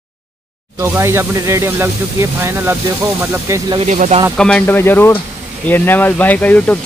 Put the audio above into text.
तो गाइस अपनी रेडियम लग चुकी है फाइनल। अब देखो मतलब कैसी लग रही है बताना कमेंट में जरूर। ये नेमल भाई का यूट्यूब।